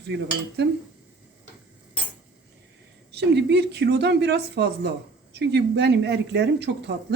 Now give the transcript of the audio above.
İlave ettim. Şimdi 1 kilodan biraz fazla. Çünkü benim eriklerim çok tatlı.